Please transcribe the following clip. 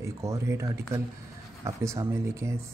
एक और head article आपके सामने लेके आए।